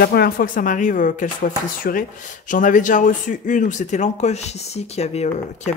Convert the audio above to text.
La première fois que ça m'arrive qu'elle soit fissurée. J'en avais déjà reçu une où c'était l'encoche ici qui avait